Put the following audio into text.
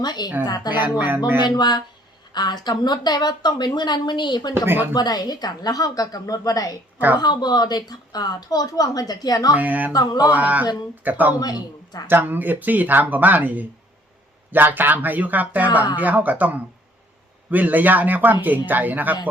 มาเองจ้ะ แต่ละงวด แม่น บ่แม่นว่ากำหนดได้ว่าต้องเป็นมื้อนั้นมื้อนี้ เพิ่นกำหนดบ่ได้คือกัน แล้วเฮาก็กำหนดบ่ได้ เพราะว่าเฮาบ่ได้โทรทวงเพิ่นจักเทื่อเนาะ แม่น ต้องรอให้เพิ่น ก็ต้อง โทรมาเองจ้ะ จั่งเอฟซีถามเข้ามานี่ อยากตามให้อยู่ครับ แต่บางเทื่อเฮาก็ต้องเว้นระยะในความเกรงใจนะครับ แม่น